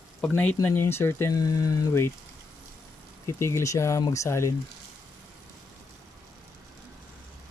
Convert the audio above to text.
Pag na-hit na niya yung certain weight, titigil siya magsalin.